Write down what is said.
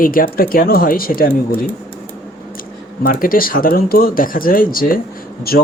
এই গ্যাপটা কেন হয় সেটা আমি বলি। মার্কেটে সাধারণত দেখা যায় যে